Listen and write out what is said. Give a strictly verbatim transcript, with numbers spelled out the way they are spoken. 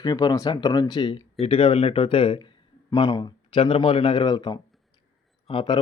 Lakshmipuram centre నుంచి ఇటుగా వెళ్ళినట్టయితే మనం చంద్రమౌళి నగర్ వెళ్తాం. ఆ తర్వాత.